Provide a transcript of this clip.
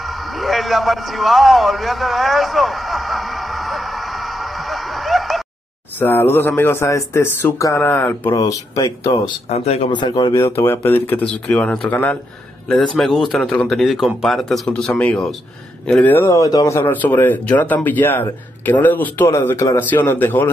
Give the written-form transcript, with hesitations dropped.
Mierda para el Cibao, olvídate de eso. Saludos amigos a este su canal Prospectos. Antes de comenzar con el video te voy a pedir que te suscribas a nuestro canal, le des me gusta a nuestro contenido y compartas con tus amigos. En el video de hoy te vamos a hablar sobre Jonathan Villar, que no le gustó las declaraciones de Jorge.